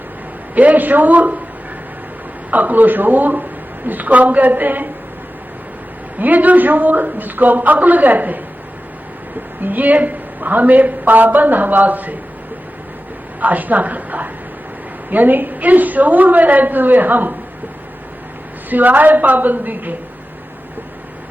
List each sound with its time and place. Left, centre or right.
0.5 s a woman's voice: right
2.5 s a woman's voice: right
6.1 s a woman's voice: right
9.6 s a woman's voice: right
13.4 s a woman's voice: right
18.7 s a woman's voice: right